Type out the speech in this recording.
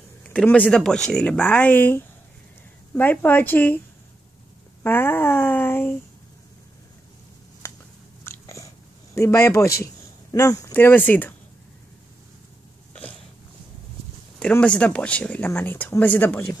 Tira un besito a Pochi. Dile bye. Bye, Pochi. Bye. Dile bye a Pochi. No, tira besito. Tira un besito a Pochi, la manito. Un besito a Pochi.